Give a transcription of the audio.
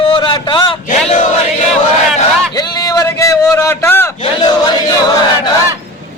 ಹೋರಾಟ. ಎಲ್ಲಿವರೆಗೆ ಹೋರಾಟ?